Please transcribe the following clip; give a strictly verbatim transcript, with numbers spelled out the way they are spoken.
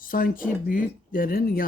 Sanki büyüklerin.